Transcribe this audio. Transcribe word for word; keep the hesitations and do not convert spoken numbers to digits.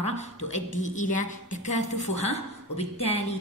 تؤدي إلى تكاثفها، وبالتالي.